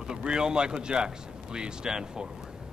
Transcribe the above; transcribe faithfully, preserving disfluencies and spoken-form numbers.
Will the real Michael Jackson please stand forward?